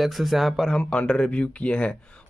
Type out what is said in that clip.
Access यहाँ पर हम अंडर रिव्यू किए हैं।